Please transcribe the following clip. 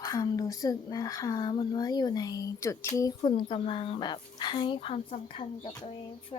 ความรู้สึกนะคะมันว่าอยู่ในจุดที่คุณกำลังแบบให้ความสำคัญกับตัวเอง